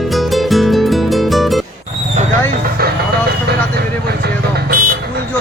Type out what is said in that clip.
তো গাইস, আমরা অষ্টমীর রাতে বেরিয়ে পড়েছি একদম ফুল।